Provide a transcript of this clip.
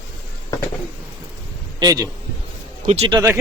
এই যে কুচিটা দেখেন।